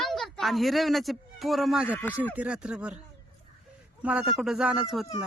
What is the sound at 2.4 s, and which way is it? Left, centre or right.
Speech, centre.